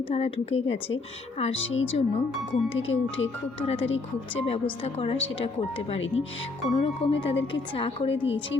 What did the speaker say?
তারা ঢুকে গেছে, আর সেই জন্য ঘুম থেকে উঠে খুব তাড়াতাড়ি খুব যে ব্যবস্থা করা সেটা করতে পারিনি। কোনো রকমে তাদেরকে চা করে দিয়েছি।